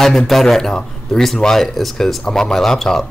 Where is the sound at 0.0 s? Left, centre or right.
Centre.